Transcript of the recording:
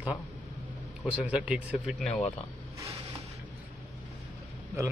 था, वो सेंसर ठीक से फिट नहीं हुआ था।